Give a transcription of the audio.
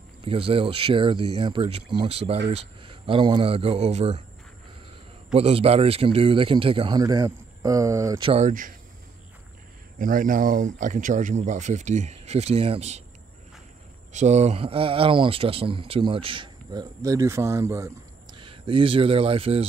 because they'll share the amperage amongst the batteries. I don't want to go over what those batteries can do. They can take a 100 amp charge, and right now I can charge them about 50 amps. So I don't want to stress them too much. They do fine, but the easier their life is,